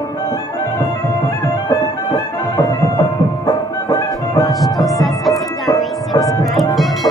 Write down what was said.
Pashto Saz Azadari, subscribe.